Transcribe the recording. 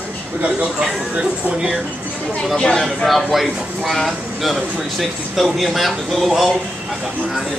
We got a go-kart for Christmas one year. When I went down the driveway, flying, done a 360, throw him out the little hole. I got my hind end.